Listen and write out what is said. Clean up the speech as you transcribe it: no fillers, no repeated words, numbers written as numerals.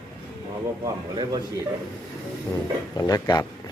หมอบ่พร้อมก็เลยบ่ฉีด บรรยากาศ